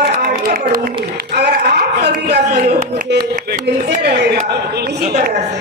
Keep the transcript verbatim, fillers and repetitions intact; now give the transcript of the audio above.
आगे बढ़ूंगी अगर आप सभी का सहयोग मुझे मिलते रहेगा इसी तरह से।